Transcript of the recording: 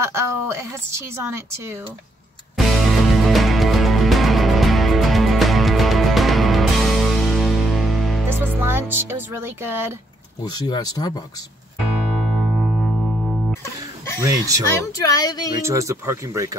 Uh-oh, it has cheese on it too. This was lunch. It was really good. We'll see you at Starbucks. Rachel. I'm driving. Rachel has the parking brake.